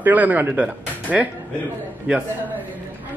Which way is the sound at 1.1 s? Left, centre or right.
Centre.